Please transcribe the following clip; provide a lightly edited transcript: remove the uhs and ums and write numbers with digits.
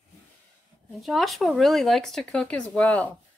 And Joshua really likes to cook as well.